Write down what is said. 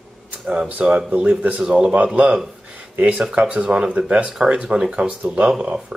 So I believe this is all about love. The Ace of Cups is one of the best cards when it comes to love offers.